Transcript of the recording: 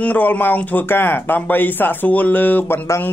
រាល់ម៉ោងធ្វើការ ដើម្បីសាកសួរលើបណ្ដឹង។